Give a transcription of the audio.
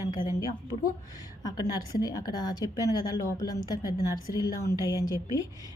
కదండి. అప్పుడు అక్కడ నర్సరీ, అక్కడ చెప్పాను కదా లోపలంతా పెద్ద నర్సరీలా ఉంటాయి అని చెప్పి.